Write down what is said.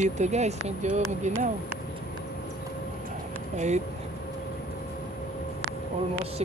Dito guys, medyo maginaw. Kahit almost.